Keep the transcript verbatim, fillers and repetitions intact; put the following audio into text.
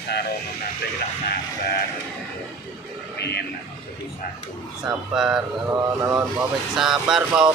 Karo kabeh kita sabar. Men, aja. Sabar, alon-alon Pak Opik, sabar Pak.